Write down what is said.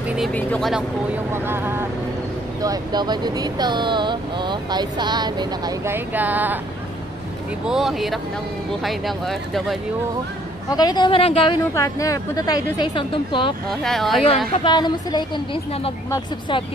Binibidyo ko lang po yung mga OFW dito. Oh, kahit saan, may nakaiga-iga. Di ba, ang hirap ng buhay ng OFW. O, ganito naman ang gawin mo, partner. Punta tayo doon sa isang tumpok. Oh, Ayun, paano mo sila i-convince na mag-subscribe?